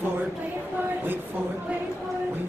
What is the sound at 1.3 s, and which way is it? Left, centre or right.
Speech, right.